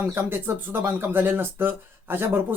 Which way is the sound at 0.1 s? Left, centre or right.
Right.